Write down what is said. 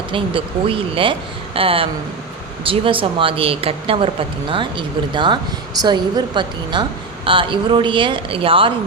இந்த கோயிலில் ஜீவசமாதியை கட்டினவர் பார்த்திங்கன்னா இவர் தான். ஸோ இவர் பார்த்திங்கன்னா இவருடைய யார்.